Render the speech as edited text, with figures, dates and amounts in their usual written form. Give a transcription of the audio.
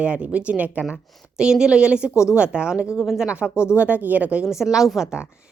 আর বুঝছি না একখানা। তো ইন্দি লইয়া লাইছি কদু হাতা, অনেকে কইবেন যে নাফা কদু হাতা কি এরকম, এগুলো হচ্ছে লাউ পাতা।